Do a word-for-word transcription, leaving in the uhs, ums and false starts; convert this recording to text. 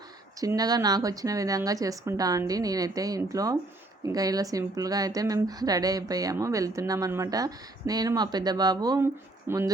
చిన్నగా నాకు వచ్చిన విధంగా చేసుకుంటా అండి నేనైతే ఇంట్లో. ఇంకా ఇలా సింపుల్గా అయితే మేము రెడీ అయిపోయాము, వెళ్తున్నాం అనమాట. నేను మా పెద్ద బాబు ముందు.